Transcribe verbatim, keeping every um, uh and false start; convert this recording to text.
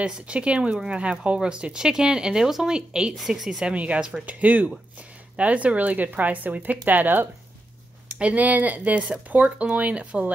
This chicken, we were gonna have whole roasted chicken, and it was only eight sixty-seven, you guys, for two. That is a really good price, so we picked that up. And then this pork loin fillet.